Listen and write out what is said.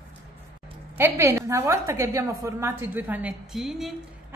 Ebbene, una volta che abbiamo formato i due panettini,